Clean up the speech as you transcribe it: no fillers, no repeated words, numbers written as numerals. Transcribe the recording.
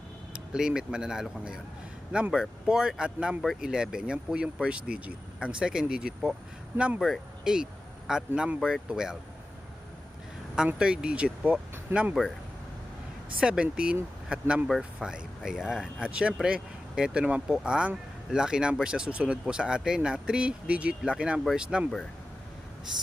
Claim it, mananalo ka ngayon. Number 4 at number 11. Yan po yung first digit. Ang second digit po, number 8 at number 12. Ang third digit po, number 17 at number 5. Ayan. At syempre, ito naman po ang lucky number sa susunod po sa atin na 3-digit lucky numbers, number